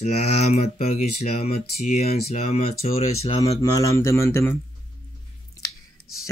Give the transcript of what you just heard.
Selamat pagi, selamat siang, selamat sore, selamat malam, teman-teman.